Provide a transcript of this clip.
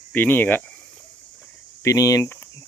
ปีนี้